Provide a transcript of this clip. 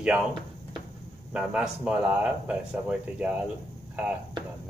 Triangle. Ma masse molaire, ben, ça va être égal à ma